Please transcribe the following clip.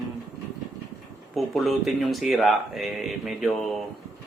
Pupulutin yung sira, eh medyo